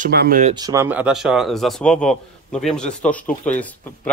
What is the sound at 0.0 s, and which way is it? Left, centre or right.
Speech, right.